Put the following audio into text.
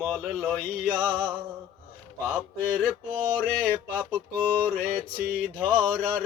লইয়া। পাপের পরে পাপ করেছি ধরার।